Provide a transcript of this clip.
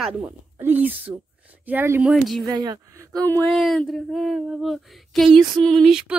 Mano, olha isso. Já era ali morrendo de inveja. Como entra? Ah, que isso, mano, me